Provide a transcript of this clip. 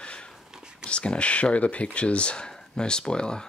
I'm just going to show the pictures, no spoiler.